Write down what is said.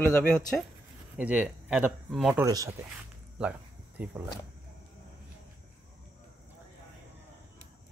যাবে হচ্ছে এই যে মোটরের সাথে লাগানো, 3-4 লাগানো।